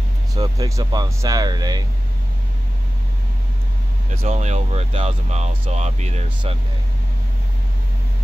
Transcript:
So it picks up on Saturday. It's only over 1,000 miles, so I'll be there Sunday.